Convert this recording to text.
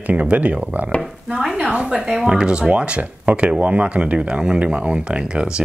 Making a video about it. No, I know, but they want. I could just watch it. Okay, well, I'm not going to do that. I'm going to do my own thing because, you